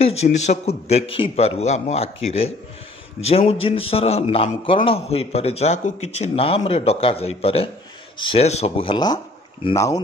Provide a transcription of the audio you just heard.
ଜିନିଷକୁ ଦେଖିପାରୁ ଆମ ଆଖିରେ, ଯେଉଁ ଜିନିଷର ନାମକରଣ ହୋଇପାରେ, ଯାହାକୁ କିଛି ନାମରେ ଡକାଯାଇପାରେ, ସେ ସବୁ ହେଲା ନାଉନ୍।